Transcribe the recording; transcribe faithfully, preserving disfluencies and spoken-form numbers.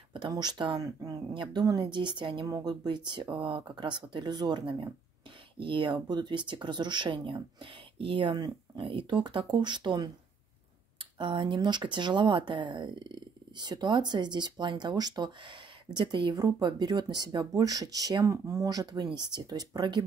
Потому что необдуманные действия, они могут быть как раз вот иллюзорными и будут вести к разрушению. И итог таков, что немножко тяжеловатая ситуация здесь в плане того, что где-то Европа берет на себя больше, чем может вынести, то есть прогибается.